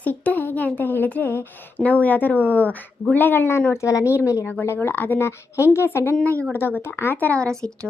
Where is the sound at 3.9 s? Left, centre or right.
Left.